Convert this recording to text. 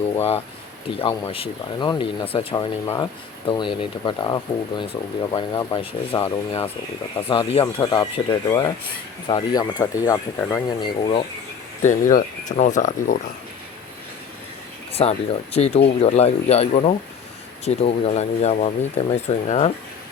ကဒီအောက်မှာရှိပါတယ်နော်ဒီ26ရက်နေ့မှာ3ရက်နေ့တပတ်တာဟိုတွင်ဆိုပြီးတော့ပိုင်ကပိုင်ရှယ်ဇာတို့များဆိုပြီးတော့ဒါဇာတိကမထွက်တာဖြစ်တဲ့အတွက်ဇာတိကမထွက်သေးတာဖြစ်တဲ့အတွက်ညနေကိုတော့တင်ပြီးတော့ကျွန်တော်ဇာတိကိုဒါစပြီးတော့ခြေတိုးပြီးတော့လိုက်လို့ရပြီပေါ့နော်ခြေတိုးပြီးတော့လိုက်လို့ရပါပြီ။ကဲမိတ်ဆွေများ။